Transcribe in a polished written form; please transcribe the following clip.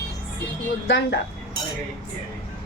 వద్దంట.